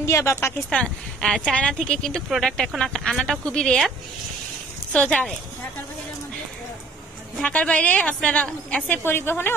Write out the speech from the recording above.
India বা Pakistan, China থেকে কিন্তু প্রোডাক্ট এখন আনাটা খুবই রেয়ার। সো ঢাকার বাইরে আপনারা এসে পরিবহনে।